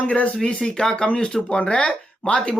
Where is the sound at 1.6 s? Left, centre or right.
Left.